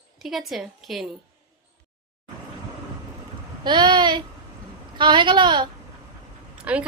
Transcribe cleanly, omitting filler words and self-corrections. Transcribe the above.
ঠিক আছে, খেয়ে নি। এই খাওয়া হয়ে গেল? আমি।